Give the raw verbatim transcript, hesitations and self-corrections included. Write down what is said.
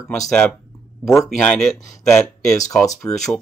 Must have work behind it that is called spiritual.